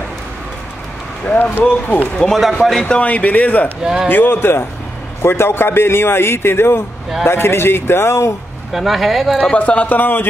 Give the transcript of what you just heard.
Cê é louco. Vou mandar quarentão aí, beleza? E outra, cortar o cabelinho aí, entendeu? Dá aquele jeitão. Fica na régua, né? Vai passar nota na onde?